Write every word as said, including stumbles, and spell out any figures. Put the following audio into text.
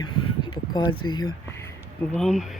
Показую вам.